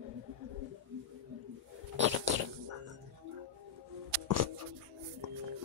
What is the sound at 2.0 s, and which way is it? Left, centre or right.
Bird, right.